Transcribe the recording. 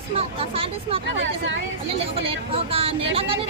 Salaries మాత్రం వచ్చేసి మళ్ళీ ఒక నెల కానీ.